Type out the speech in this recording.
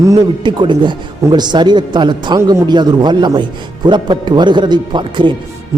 இன்னும் விட்டு கொடுங்க. உங்கள் சரீரத்தால் தாங்க முடியாத ஒரு வல்லமை புறப்பட்டு வருகிறதை பார்க்கிறேன்.